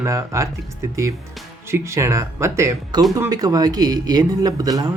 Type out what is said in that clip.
ಆರ್ಥಿಕ ಸ್ಥಿತಿ, ಶಿಕ್ಷಣ ಮತ್ತು ಕೌಟುಂಬಿಕವಾಗಿ ಏನೆಲ್ಲ ಬದಲಾವಣೆ.